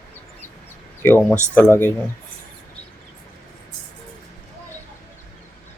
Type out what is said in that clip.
કેવો મસ્ત લાગે છે.